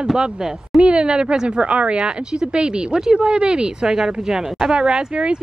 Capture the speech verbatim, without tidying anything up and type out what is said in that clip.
I love this. I needed another present for Aria, and she's a baby. What do you buy a baby? So I got her pajamas. I bought raspberries.